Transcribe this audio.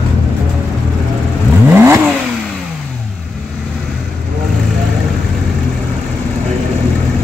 (no speech)